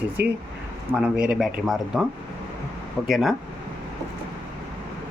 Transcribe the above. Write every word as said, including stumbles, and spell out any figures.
చేసి మనం వేరే బ్యాటరీ మారుద్దాం, ఓకేనా?